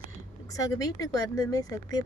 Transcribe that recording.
வீட்டுக்கு வந்ததுமே சக்தியை.